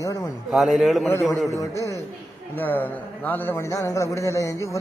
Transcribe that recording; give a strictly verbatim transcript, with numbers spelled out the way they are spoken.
ஏழு மணி. காலையில் ஏழு மணிக்கு விட்டு இந்த நாலரை மணி தான் எங்களை விடுதலை செஞ்சு.